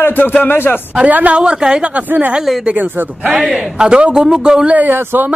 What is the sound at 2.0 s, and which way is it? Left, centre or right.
A man's voice, right.